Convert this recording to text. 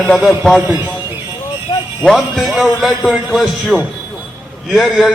And other parties. One thing I would like to request you, here.